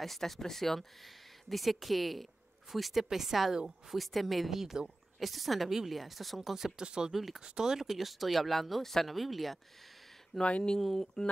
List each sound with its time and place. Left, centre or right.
0.0 s speech: centre
6.5 s speech: centre
7.1 s speech: centre
10.4 s speech: centre
10.8 s speech: centre